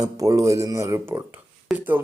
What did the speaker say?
ഇപ്പോൾ വരുന്ന റിപ്പോർട്ട്.